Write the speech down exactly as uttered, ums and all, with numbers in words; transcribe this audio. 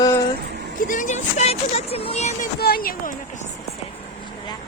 Kiedy będziemy w szkole, to zatrzymujemy, bo nie wolno korzystać z telefonu w szkole.